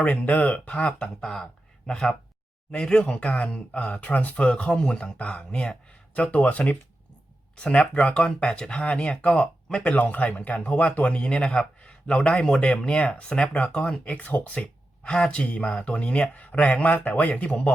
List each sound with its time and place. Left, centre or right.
0.0 s speech: left
1.0 s speech: centre
9.8 s speech: left
15.1 s speech: centre
15.4 s speech: left